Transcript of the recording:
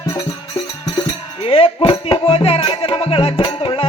ಏ ಕುಂತಿ ಭೋಜ ರಾಜನ ಮಗಳ ಚಂದುಳ್ಳ.